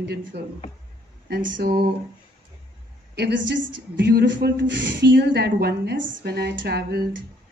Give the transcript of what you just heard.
Indian film. And so it was just beautiful to feel that oneness when I traveled.